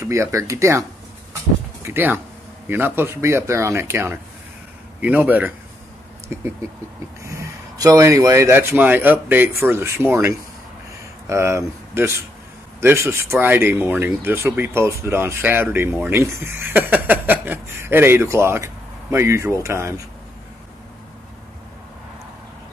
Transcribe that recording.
To be up there. Get down. Get down. You're not supposed to be up there on that counter. You know better. So anyway, that's my update for this morning. This is Friday morning. This will be posted on Saturday morning at 8 o'clock, my usual times.